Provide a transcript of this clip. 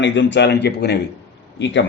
ఇది ఉంచాలని చెప్పుకునేవి. ఇక.